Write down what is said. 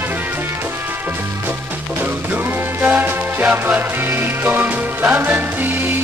Yo nunca te abatí con la mentira.